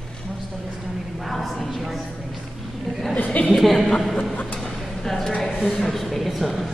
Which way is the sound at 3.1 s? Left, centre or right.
Left.